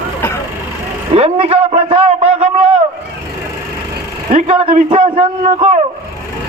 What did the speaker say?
ఎన్నికల ప్రచార భాగంలో ఇక్కడికి విచ్చేసేందుకు.